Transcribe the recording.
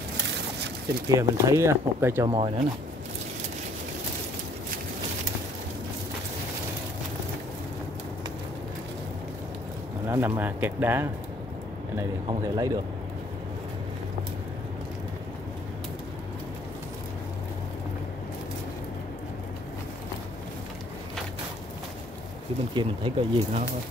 Trên kia mình thấy một cây chòi mòi nữa này. Mà nó nằm kẹt đá. Cái này thì không thể lấy được. Phía bên kia mình thấy cây gì nó.